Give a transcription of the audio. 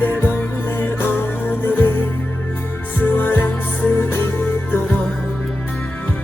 보낼 오늘이 수월할 수 있도록.